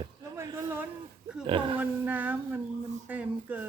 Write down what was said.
แล้วมันก็ล้น คือพอมันน้ำมันเต็มเกิน